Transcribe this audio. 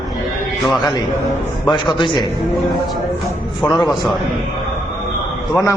নোয়াখালী। বয়স কত হয়েছে? 15 বছর। তোমার নাম?